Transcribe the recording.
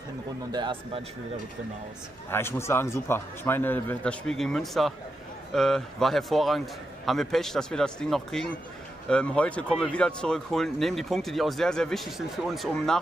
Hinrunde und der ersten beiden Spiele der Rückrunde aus? Ja, ich muss sagen, super. Ich meine, das Spiel gegen Münster war hervorragend. Haben wir Pech, dass wir das Ding noch kriegen. Heute kommen wir wieder zurück, nehmen die Punkte, die auch sehr, sehr wichtig sind für uns, um nach